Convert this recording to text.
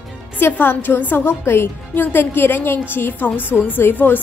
Diệp Phàm trốn sau gốc cây, nhưng tên kia đã nhanh trí phóng xuống dưới vô.